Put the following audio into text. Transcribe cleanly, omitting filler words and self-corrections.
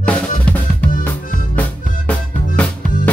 (no speech)